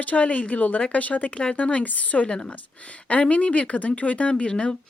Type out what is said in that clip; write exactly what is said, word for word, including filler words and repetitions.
Parçayla ilgili olarak aşağıdakilerden hangisi söylenemez? Ermeni bir kadın köyden birine